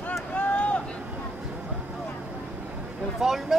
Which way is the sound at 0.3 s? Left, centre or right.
Left.